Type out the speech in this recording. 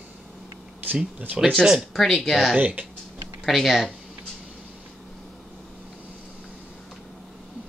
See, that's what I said. Which is pretty good. That big. Pretty good.